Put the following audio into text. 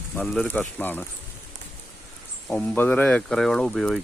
നല്ലൊരു കഷ്ണമാണ്. 9.5 ഏക്കറയോളം ഉപയോഗിക്കും.